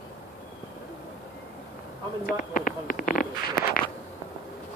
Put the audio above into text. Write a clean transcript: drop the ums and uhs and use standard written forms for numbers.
I'm a nut when it comes to eating.